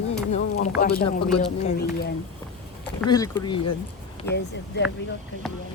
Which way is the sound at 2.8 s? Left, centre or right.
Centre.